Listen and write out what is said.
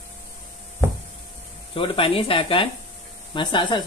So lepas ni saya akan masak.